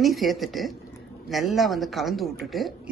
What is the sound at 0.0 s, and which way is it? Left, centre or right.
A man's voice, centre.